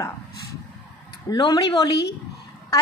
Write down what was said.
लोमड़ी बोली,